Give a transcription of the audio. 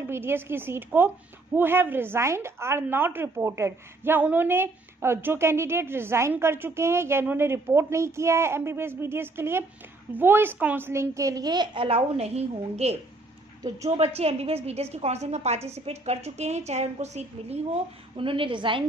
BDS की seat को who have resigned are not reported, या उन्होंने जो कैंडिडेट रिजाइन कर चुके हैं या उन्होंने रिपोर्ट नहीं किया है MBBS BDS के लिए, वो इस काउंसलिंग के लिए अलाउ नहीं होंगे। तो जो बच्चे MBBS BDS की काउंसलिंग में पार्टिसिपेट कर चुके हैं, चाहे उनको सीट मिली हो, उन्होंने रिजाइन।